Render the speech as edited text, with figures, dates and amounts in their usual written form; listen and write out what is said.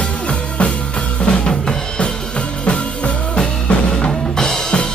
(no speech)